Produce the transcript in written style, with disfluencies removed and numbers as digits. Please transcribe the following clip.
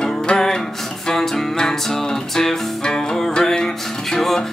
Fundamental differing, pure.